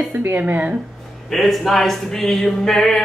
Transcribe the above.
To be a man. It's nice to be a man.